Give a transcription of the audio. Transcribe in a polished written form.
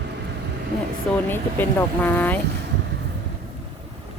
เนี่ยโซนนี้จะเป็นดอกไม้